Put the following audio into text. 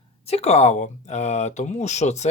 Цікаво, тому що це.